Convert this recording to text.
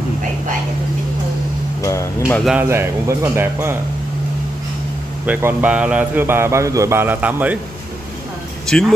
77 cho tôi 90. Và nhưng mà da rẻ cũng vẫn còn đẹp quá. Vậy còn bà là, thưa bà bao nhiêu tuổi? Bà là tám mấy? 90.